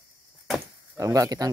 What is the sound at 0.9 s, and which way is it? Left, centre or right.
Speech, right.